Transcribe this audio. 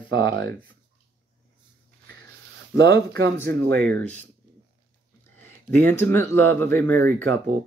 5. Love comes in layers. The intimate love of a married couple.